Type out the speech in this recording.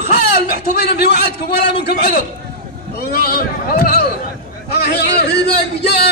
خيل محتضين في وعدكم ولا منكم عذر. الله الله.